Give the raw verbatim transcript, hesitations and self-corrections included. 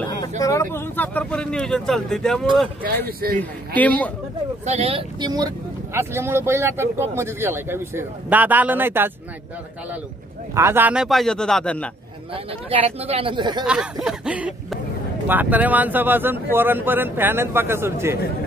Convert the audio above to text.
कराडपासून सातारपर्यंत नियोजन चालतंय, त्यामुळं काय विषय नाही. टीम सगळ्या टीमवर्क असल्यामुळे बैल आता टॉप मध्येच गेलाय, काय विषय नाही. दादा आलं नाहीत आज? नाही दादा काल आलो. आज आणाय पाहिजे होतं दादांना. नाही नाही, घरातनच आनंद. म्हाताऱ्या माणसापासून पोरांपर्यंत फॅन आहेत बकासूरचे.